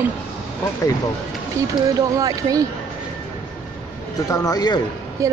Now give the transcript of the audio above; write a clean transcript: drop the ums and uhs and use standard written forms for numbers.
What people? People who don't like me. They don't like you? Yeah.